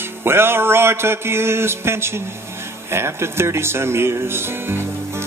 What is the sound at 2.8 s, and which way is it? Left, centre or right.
Speech, right.